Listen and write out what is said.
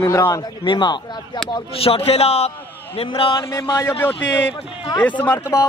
Imran मीमा shot खेला, इमरान मीमा यो beauty इस मर्तबा।